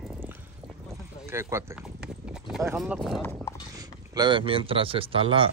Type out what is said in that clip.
¿Qué cuate? Está dejando la Plebes, mientras está la